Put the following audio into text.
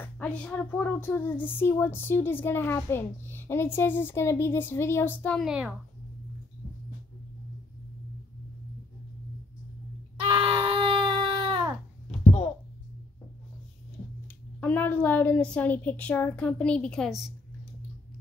I just had a portal to see what suit is gonna happen. And it says it's gonna be this video's thumbnail. Ah! Oh. I'm not allowed in the Sony Picture Company because